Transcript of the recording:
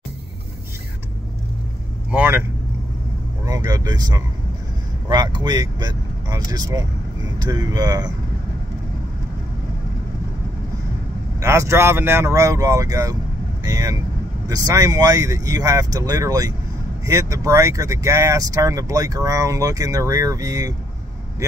Shit. Morning. We're gonna go do something right quick, but I was just wanting to, I was driving down the road a while ago, and the same way that you have to literally hit the brake or the gas, turn the blinker on, look in the rear view.